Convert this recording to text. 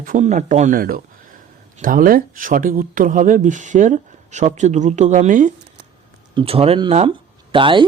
না টর্নেডো? তাহলে সঠিক উত্তর হবে বিশ্বের সবচেয়ে দ্রুতগামী ঝড়ের নাম।